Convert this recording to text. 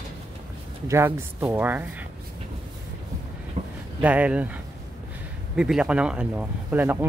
Drugstore. Dahil bibili ako ng ano, wala na akong